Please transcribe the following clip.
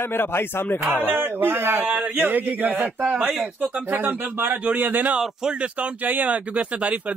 मेरा भाई सामने खड़ा हुआ है। एक ही कर सकता है भाई, इसको कम से कम 10-12 जोड़ियां देना और फुल डिस्काउंट चाहिए क्योंकि इसने तारीफ कर।